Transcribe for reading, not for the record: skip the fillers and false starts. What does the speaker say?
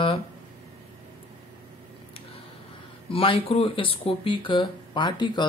Microscopic particle.